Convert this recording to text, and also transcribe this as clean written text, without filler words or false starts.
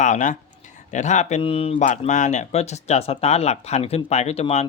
ล่านะ แต่ถ้าเป็นบัตรมาเนี่ยก็จะสตาร์ทหลักพันขึ้นไปก็จะมา